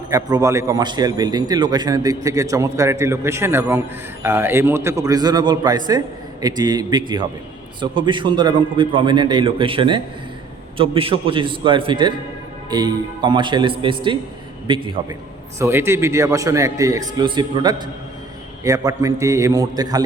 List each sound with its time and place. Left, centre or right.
0.1 s a man's voice: centre
15.5 s a man's voice: centre